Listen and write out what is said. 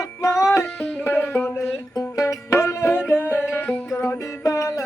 Mai, lu de mo le, mo le de, kro di ba la.